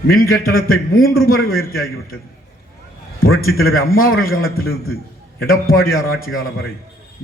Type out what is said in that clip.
மின் கட்டணத்தை 3 முறை உயர்த்தி ஆகிவிட்டது. புரட்சித் தலைவர் அம்மா அவர்கள் காலத்திலிருந்து எடப்பாடியார் ஆட்சி காலம் வரை.